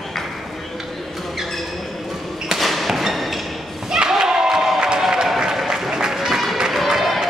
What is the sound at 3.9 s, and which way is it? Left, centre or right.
Crowd, centre.